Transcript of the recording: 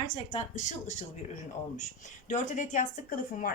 Gerçekten ışıl ışıl bir ürün olmuş. 4 adet yastık kılıfım var.